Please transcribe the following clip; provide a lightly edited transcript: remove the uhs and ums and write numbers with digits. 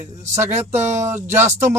सगळ्यात जास्त.